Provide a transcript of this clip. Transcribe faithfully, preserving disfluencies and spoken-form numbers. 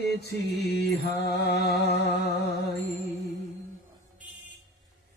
High.